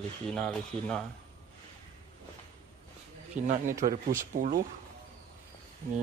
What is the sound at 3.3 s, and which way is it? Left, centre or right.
A man's voice, right.